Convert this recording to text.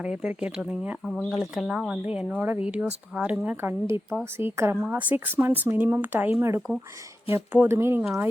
நிறைய பேர் கேட்டிருந்தீங்க. அவங்களுக்கெல்லாம் வந்து என்னோடய வீடியோஸ் பாருங்கள். கண்டிப்பாக சீக்கிரமாக 6 months minimum time எடுக்கும். எப்போதுமே நீங்கள்.